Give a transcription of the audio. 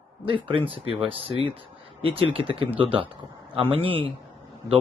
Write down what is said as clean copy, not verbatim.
Да й в принципі весь світ є тільки таким додатком. А мені.